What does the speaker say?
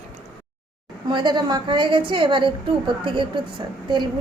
ময়দাটা মাখা হয়ে গেছে, এবার একটু উপর থেকে একটু তেল।